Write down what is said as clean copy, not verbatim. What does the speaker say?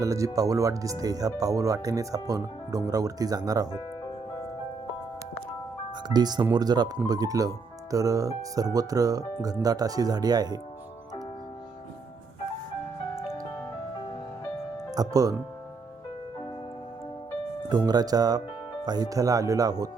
आपल्याला जी पाऊलवाट दिसते ह्या पाऊलवाटेनेच आपण डोंगरावरती जाणार आहोत. अगदी समोर जर आपण बघितलं तर सर्वत्र घनदाट अशी झाडी आहे. आपण डोंगराच्या पायथ्याला आलेलो आहोत.